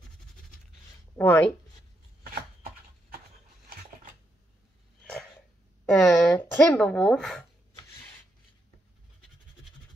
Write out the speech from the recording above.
White. Timberwolf.